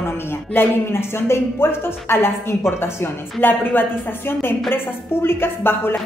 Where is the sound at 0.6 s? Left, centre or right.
Left.